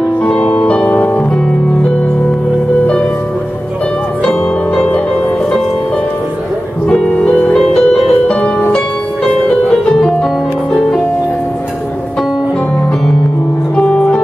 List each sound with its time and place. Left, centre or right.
0.5 s music: centre
4.8 s music: left
6.9 s music: centre
8.3 s music: centre
13.7 s music: centre